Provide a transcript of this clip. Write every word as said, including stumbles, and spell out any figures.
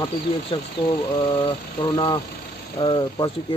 पे भी एक शख्स को कोरोना पॉजिटिव।